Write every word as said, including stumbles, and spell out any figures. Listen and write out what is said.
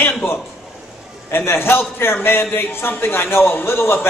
Handbook and the healthcare mandate, something I know a little about.